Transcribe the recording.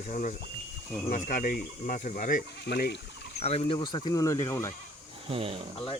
মাছ কাটে, মাছের ভারে মানে 2.5 অবস্থা 3 মনে লেখাও নাই। হ্যাঁ। আল্লাহ।